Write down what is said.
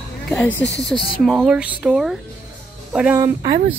Guys, this is a smaller store, but I was